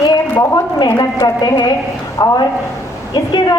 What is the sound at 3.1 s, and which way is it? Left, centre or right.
Speech, left.